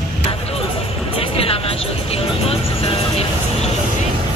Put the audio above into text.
À tous, bien que la majorité remporte, ça y a toujours eu.